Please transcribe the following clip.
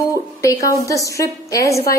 Take out the strip as wide.